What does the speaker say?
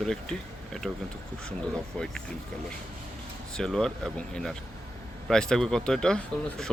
একটি, এটাও কিন্তু খুব সুন্দর off white cream colour, salwar এবং ইনার। প্রাইস থাকবে কত এটা?